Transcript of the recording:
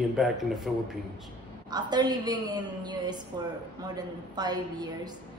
Back in the Philippines. After living in US for more than 5 years,